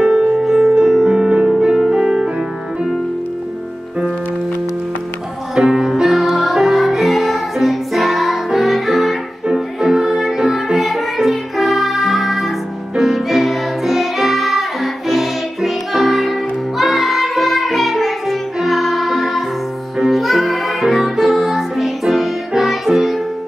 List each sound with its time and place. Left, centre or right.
0.0 s music: centre
0.5 s music: centre
1.1 s music: centre
5.5 s music: centre